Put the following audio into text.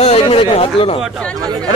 एक मिनट, हाथ लो ना।